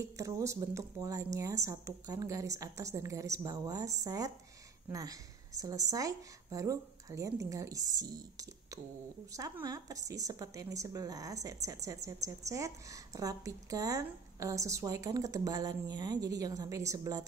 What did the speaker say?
Terus bentuk polanya, satukan garis atas dan garis bawah, set. Nah, selesai, baru kalian tinggal isi gitu. Sama persis seperti yang di sebelah, set set set set set set, rapikan, sesuaikan ketebalannya. Jadi jangan sampai di sebelah.